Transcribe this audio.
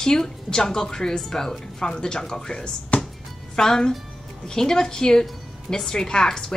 Cute Jungle Cruise boat from the Jungle Cruise. From the Kingdom of Cute mystery packs.